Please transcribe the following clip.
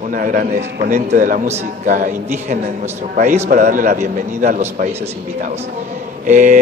Una gran exponente de la música indígena en nuestro país, para darle la bienvenida a los países invitados.